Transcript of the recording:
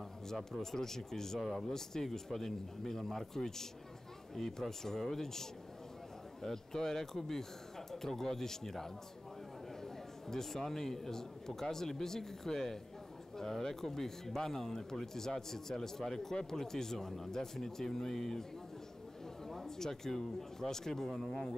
Zapravo stručnjaka iz ove oblasti, gospodin Milan Marković i profesor Vojvodić. To je, rekao bih, trogodišnji rad, gde su oni pokazali bez ikakve, rekao bih, banalne politizacije cele stvari, koja je politizovana, definitivno i čak i proskribovano u mom.